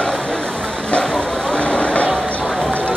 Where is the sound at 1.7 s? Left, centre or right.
Left.